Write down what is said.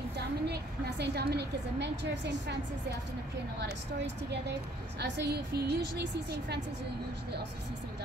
Dominic. Now, St. Dominic is a mentor of St. Francis. They often appear in a lot of stories together. So if you usually see St. Francis, you'll usually also see St.